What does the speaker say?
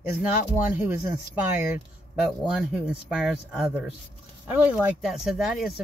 is not one who is inspired, but one who inspires others. I really like that. So that is the